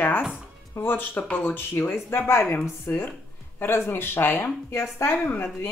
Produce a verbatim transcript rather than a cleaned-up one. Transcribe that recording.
Час. Вот что получилось. Добавим сыр, размешаем и оставим на две.